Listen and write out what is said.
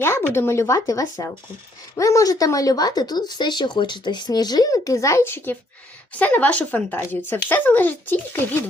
Я буду малювати веселку. Ви можете малювати тут все, що хочете: сніжинки, зайчиків, все на вашу фантазію. Це все залежить тільки від